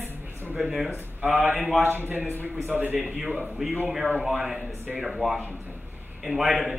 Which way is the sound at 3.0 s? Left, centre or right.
Centre.